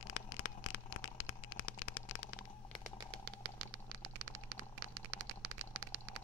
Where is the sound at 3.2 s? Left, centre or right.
Right.